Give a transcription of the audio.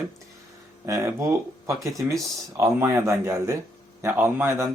Bu paketimiz Almanya'dan geldi. Yani Almanya'dan.